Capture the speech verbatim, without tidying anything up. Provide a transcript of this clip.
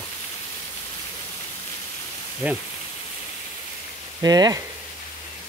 Vendo? É.